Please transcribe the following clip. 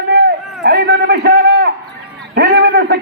5 నిమిషాల 8.